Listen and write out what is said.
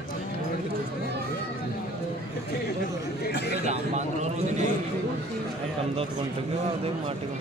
कंदोत कोंटे के माटी।